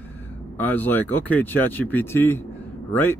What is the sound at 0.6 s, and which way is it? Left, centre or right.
Speech, centre.